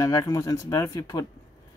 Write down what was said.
Vek'nilash enters the battlefield, put